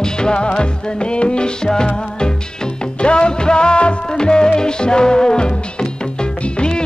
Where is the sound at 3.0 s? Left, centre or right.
Left.